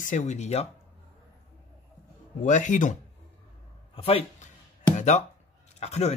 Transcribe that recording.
يساوي ليا واحد. صافي، هذا عقلوا.